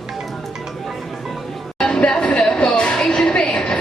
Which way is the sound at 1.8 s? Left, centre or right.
Centre.